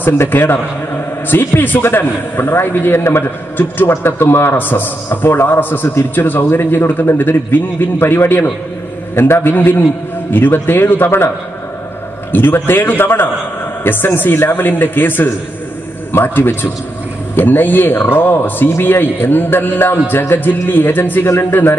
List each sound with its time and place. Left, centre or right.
0.0 s a man's voice: left
12.3 s a man's voice: left